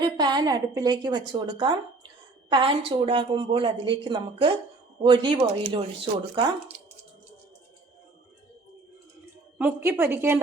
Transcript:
ഒരു പാൻ അടുപ്പിലേക്ക് വെച്ച് കൊടുക്കാം. പാൻ ചൂടാകുമ്പോൾ അതിലേക്ക് നമുക്ക് ഒലിവ് ഓയിൽ ഒഴിച്ചു കൊടുക്കാം. മുക്കി പൊരിക്കേണ്ട.